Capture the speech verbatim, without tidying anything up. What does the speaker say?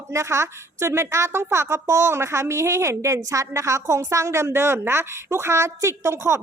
นะคะ จุดเม็ดอาร์ตตรงฝากระโปรงนะคะ มีให้เห็นเด่นชัดนะคะ โครงสร้างเดิมๆนะ ลูกค้าจิกตรงขอบ